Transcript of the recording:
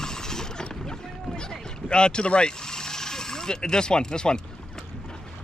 Which one do you want me to take? To the right. This one, this one.